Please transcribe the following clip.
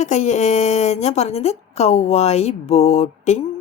ഞാൻ പറഞ്ഞത് കവ്വായി ബോട്ടിംഗ്.